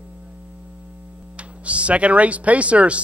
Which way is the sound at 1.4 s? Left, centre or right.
Right.